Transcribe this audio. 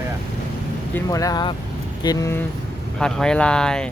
กินหมดแล้วครับ กินผัดหอยลาย